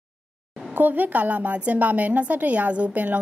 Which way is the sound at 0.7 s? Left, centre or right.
Right.